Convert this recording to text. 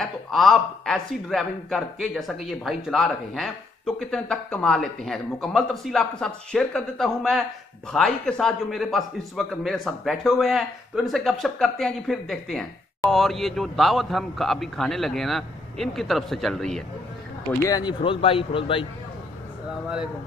तो आप ऐसी ड्राइविंग करके जैसा कि ये भाई चला रहे हैं तो कितने तक कमा लेते हैं, मुकम्मल तफसील आपके साथ शेयर कर देता हूं मैं भाई के साथ जो मेरे पास इस वक्त मेरे साथ बैठे हुए हैं, तो इनसे गपशप करते हैं जी, फिर देखते हैं। और ये जो दावत हम अभी खाने लगे हैं ना, इनकी तरफ से चल रही है। तो ये है जी फिरोज भाई। फिरोज भाई अस्सलाम वालेकुम।